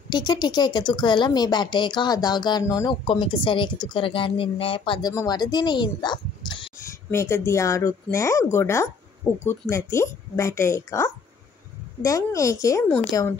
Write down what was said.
ටික ටික එකතු කරලා මේ බැටර් එක හදා ගන්න ඕනේ. ඔක්කොම එක සැරේ එකතු කරගන්නේ නෑ, පදම වරදින හින්දා. මේක දියාරුත් නෑ, ගොඩක් උකුත් නැති බැටර් එකක්. දැන් ඒකේ මුං කැවුම්.